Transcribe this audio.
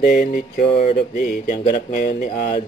Alden Richards update. Yung ganap ngayon ni Alden.